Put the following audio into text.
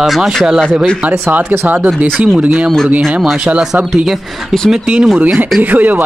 माशाल्लाह से भाई हमारे साथ के साथ जो देसी मुर्गियाँ मुर्गे हैं माशाल्लाह सब ठीक है। इसमें 3 मुर्गे हैं, एक वो जो।